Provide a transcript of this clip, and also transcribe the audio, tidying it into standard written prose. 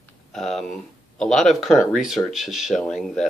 A lot of current research is showing that